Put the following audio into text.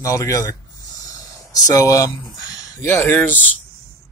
Altogether. So, yeah, here's